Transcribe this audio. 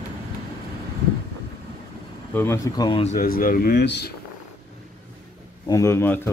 Hörmətli kanal izləyicilərimiz, 14 mərtəbə.